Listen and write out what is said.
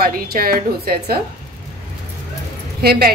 ज्वारीच्या डोस्याचं. हे.